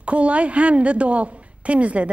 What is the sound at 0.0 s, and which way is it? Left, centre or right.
A woman's voice, right.